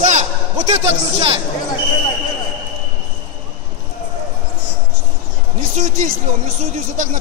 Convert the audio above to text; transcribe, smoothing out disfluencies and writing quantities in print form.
Да, вот это отключай. Не суетись, Леон, не суетись, вот так.